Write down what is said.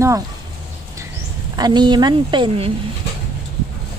น้อง อันนี้มันเป็น